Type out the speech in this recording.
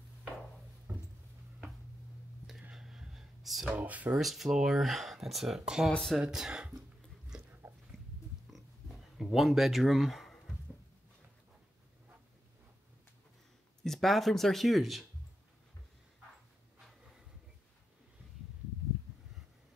So first floor, that's a closet, one bedroom. These bathrooms are huge.